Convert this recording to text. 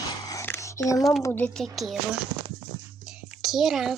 Ідемо будити Кіру. Кіра.